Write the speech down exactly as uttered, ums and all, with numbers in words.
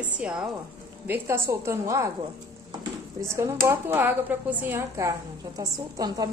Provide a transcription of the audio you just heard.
Especial, ó. Vê que tá soltando água? Por isso que eu não boto água pra cozinhar a carne. Já tá soltando, tá?